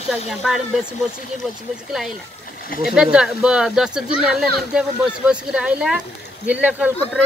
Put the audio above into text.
ଆଜ୍ଞା, ପାଣି ବେଶୀ ବସିକି ବସି ବସିକି ଆଇଲା। ଏବେ 10 ଦିନ ହେଲାଣି ଏମିତି ବସି ବସିକି ଆଇଲା। ଜିଲ୍ଲା କଲେକ୍ଟର।